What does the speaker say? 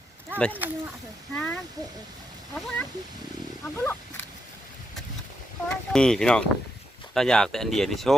ได้ หากู เอาบ่ เอาบ่ลูก นี่พี่น้อง ถ้าอยากแต่อันเดียวนี่โช